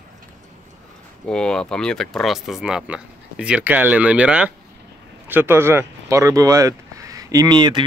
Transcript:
О, по мне так просто знатно. Зеркальные номера, что тоже порой бывает, имеет.